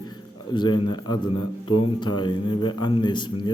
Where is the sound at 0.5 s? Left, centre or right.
Centre.